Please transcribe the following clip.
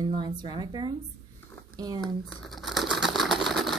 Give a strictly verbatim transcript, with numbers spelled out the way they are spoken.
Inline ceramic bearings, and.